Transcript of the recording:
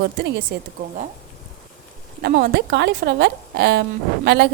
பொறுத்து நீங்கள் சேர்த்துக்கோங்க. நம்ம வந்து காலிஃப்ளவர் மிளகு.